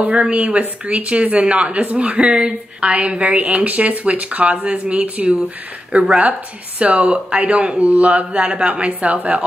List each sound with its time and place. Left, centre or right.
0.0 s speech: right